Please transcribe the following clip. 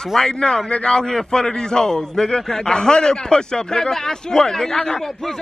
Right now, nigga, out here in front of these hoes, nigga. 100 push-ups, nigga. What, nigga? I got.